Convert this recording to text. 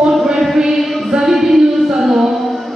Fourth referee Zavibinu Sano.